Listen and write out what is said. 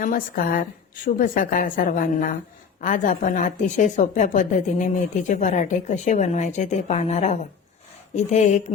नमस्कार, शुभ सकाळ सर्वांना. आज आपण अतिशय सोप्या पद्धतीने मेथीचे पराठे कसे बनवायचे ते पाहणार आहोत. इथे एक